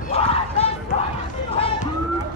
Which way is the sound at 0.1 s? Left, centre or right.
Centre.